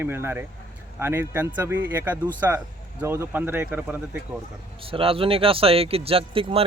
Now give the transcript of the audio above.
मिळणार आहे आणि त्यांचं बी एका दिवसात जवळजवळ 15 एकरपर्यंत ते कव्हर करतात. सर, अजून एक असं आहे की जागतिक.